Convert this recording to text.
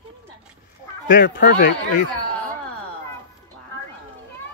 They're perfect. Oh, wow.